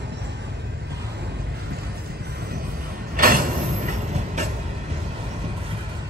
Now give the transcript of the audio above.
(no speech)